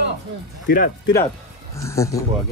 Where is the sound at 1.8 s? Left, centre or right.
Centre.